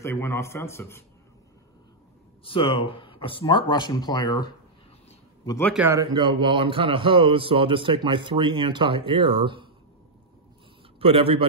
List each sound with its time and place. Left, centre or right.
0.0 s speech: centre
2.4 s speech: centre
5.8 s a man's voice: centre
11.0 s a man's voice: centre